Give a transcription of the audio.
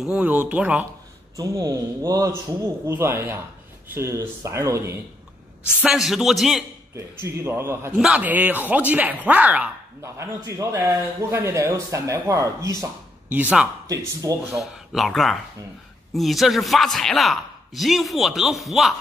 总共有多少？总共我初步估算一下是30多斤。 30多斤。对，具体多少个还那得好几百块啊！那反正最少得，我感觉得有300块以上。以上。对，只多不少。老哥儿，你这是发财了，因祸得福啊！